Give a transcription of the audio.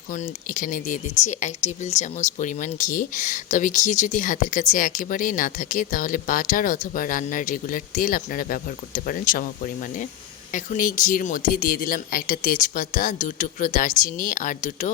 এখন এখানে দিয়ে দিচ্ছি 1 টেবিল চামচ পরিমাণ ঘি। তবে ঘি যদি হাতের কাছে একেবারেই না থাকে তাহলে বাটার অথবা রান্নার রেগুলার তেল আপনারা ব্যবহার করতে পারেন সমপরিমাণে। এখন এই ঘির মধ্যে দিয়ে দিলাম একটা তেজপাতা, 2 টুকরো দারচিনি আর দুটো